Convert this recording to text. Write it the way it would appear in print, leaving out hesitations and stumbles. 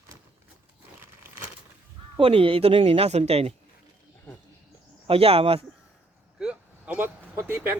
โอ้นี่ไอ้ตัวนึงนี่น่าสนใจนี่ เอาหญ้ามา คือเอามาพอตีแปลง